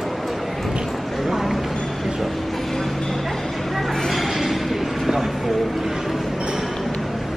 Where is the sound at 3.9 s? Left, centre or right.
Centre.